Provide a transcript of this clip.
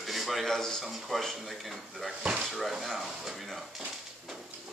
If anybody has some question that I can answer right now, let me know.